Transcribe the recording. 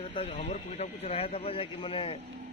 हमर पैसा कुछ रहे था कि माने।